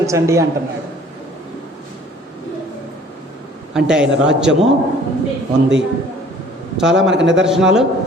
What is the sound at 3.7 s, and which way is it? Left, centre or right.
Speech, centre.